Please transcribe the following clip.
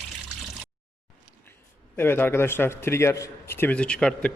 Evet arkadaşlar, triger kitimizi çıkarttık.